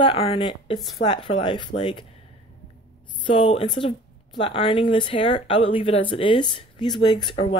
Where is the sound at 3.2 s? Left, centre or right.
Left.